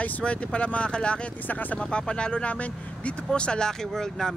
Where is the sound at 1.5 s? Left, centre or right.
Left.